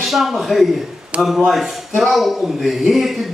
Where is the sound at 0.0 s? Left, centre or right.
Centre.